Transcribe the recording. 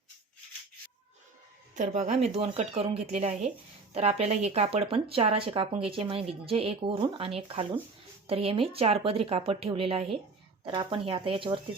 तर बघा, मी दोन कट करून घेतलेले आहे. तर आपल्याला हे कापड पण चार असे कापून घ्यायचे, म्हणजे एक वरून आणि एक खालून. तर हे मी चार पदरी कापड ठेवलेलं आहे. तर आपण हे आता याच्यावरती.